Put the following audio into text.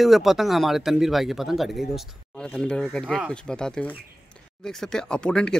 हुए पतंग हमारे तनवीर भाई की पतंग कट गई दोस्त, हमारे तनवीर भाई कट गए। कुछ बताते हुए देख सकते हैं अपोनेंट के।